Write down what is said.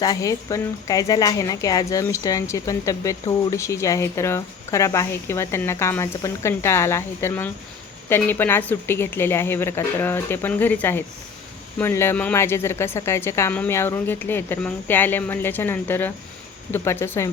आहेत. पण काय झालं आहे ना की आज मिस्टरांची पण तब्येत थोडीशी जी आहे तर खराब आहे किंवा त्यांना कामाचं पण कंटाळा आला आहे, तर मग त्यांनी पण आज सुट्टी घेतलेली आहे बरं का. तर ते पण घरीच आहेत. म्हणलं मग माझे जर का सकाळचे कामं मी आवरून घेतले तर मग ते आले म्हणल्याच्या नंतर दुपारचा स्वयंपाक.